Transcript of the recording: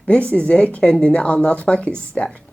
ve size kendini anlatmak ister.